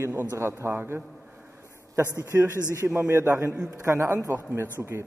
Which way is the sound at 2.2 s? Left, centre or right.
Right.